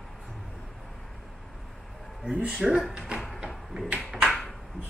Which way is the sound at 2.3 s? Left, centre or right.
Centre.